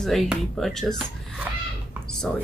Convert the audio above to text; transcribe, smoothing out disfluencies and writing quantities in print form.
Is a repurchase. So.